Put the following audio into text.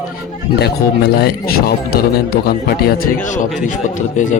দেখো মেলায় সব ধরনের দোকানপাটি আছে, সব জিনিসপত্র পেয়ে যাবে।